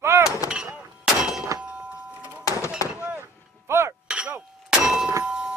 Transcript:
Fire! Fire! Go!